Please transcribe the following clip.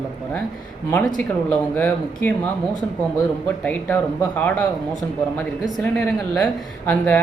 போகிறேன். மலச்சிக்கல் உள்ளவங்க முக்கியமாக மோஷன் போகும்போது ரொம்ப டைட்டாக ரொம்ப ஹார்டாக மோஷன் போகிற மாதிரி இருக்குது. சில நேரங்களில் அந்த